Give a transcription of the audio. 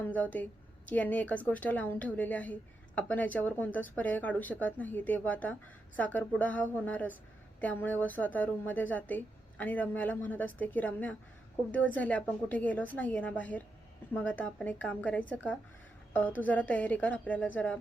समजावते की यांनी एकच गोष्ट लावून ठेवलेली आहे, आपण याच्यावर कोणताच पर्याय काढू शकत नाही. तेव्हा आता साखरपुडा हा होणारच. त्यामुळे वसू आता रूममध्ये जाते आणि रम्याला म्हणत असते की रम्या, खूप दिवस झाले आपण कुठे गेलोच नाही आहे ना बाहेर, मग आता आपण एक काम करायचं का, तू जरा तयारी कर, आपल्याला जरा.